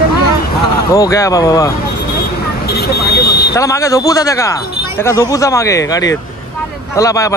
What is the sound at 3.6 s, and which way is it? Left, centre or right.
Speech, centre.